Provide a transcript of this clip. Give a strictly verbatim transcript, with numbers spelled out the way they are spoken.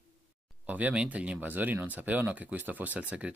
Ovviamente gli invasori non sapevano che questo fosse il segreto.